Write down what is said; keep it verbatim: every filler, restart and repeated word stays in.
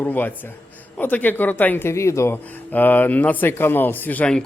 Рватися. Отаке коротеньке відео е, на цей канал свіженько.